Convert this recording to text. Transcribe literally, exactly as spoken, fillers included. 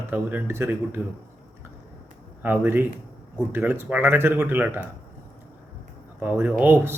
ഭർത്താവും രണ്ട് ചെറിയ കുട്ടികളും. അവർ കുട്ടികൾ വളരെ ചെറിയ കുട്ടികളാട്ടാ. അപ്പോൾ അവർ ഓ.